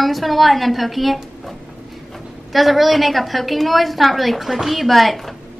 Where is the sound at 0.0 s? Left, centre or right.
Centre.